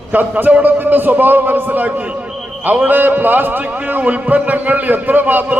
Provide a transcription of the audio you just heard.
കച്ചവടത്തിന്റെ സ്വഭാവം മനസ്സിലാക്കി അവിടെ പ്ലാസ്റ്റിക് ഉൽപ്പന്നങ്ങൾ എത്രമാത്രം.